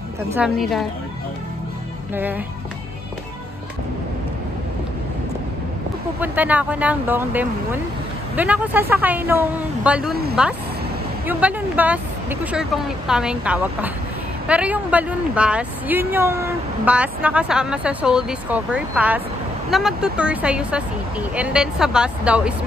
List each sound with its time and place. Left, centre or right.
0.4 s a woman's voice: centre
2.1 s a woman's voice: centre
6.1 s a woman's voice: centre